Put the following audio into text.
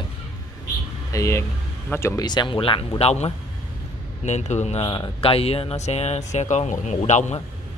Thì nó chuẩn bị sang mùa lạnh, mùa đông á, nên thường cây á, nó sẽ có ngủ đông á.